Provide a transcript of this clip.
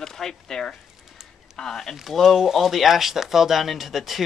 The pipe there, and blow all the ash that fell down into the tube.